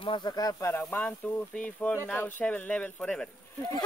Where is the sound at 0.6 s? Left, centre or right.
Left.